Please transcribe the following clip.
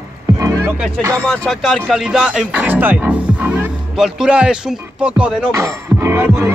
Lo que se llama sacar calidad en freestyle. Tu altura es un poco de gnomo. Y tu calvo de